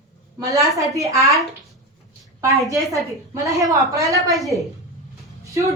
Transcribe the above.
मलासाठी I, पाहिजेसाठी, मला हे वापरायला पाहिजे. शुड.